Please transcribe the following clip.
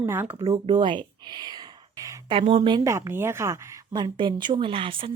น้ำกับลูกด้วย แต่โมเมนต์แบบนี้ค่ะ มันเป็นช่วงเวลาส